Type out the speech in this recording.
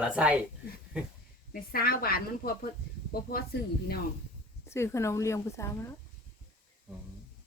ละไส้ ใน20 บาทมันพอบ่พอซื้อพี่น้อง ซื้อขนมเลี้ยงผู้สาวมาแล้ว อืม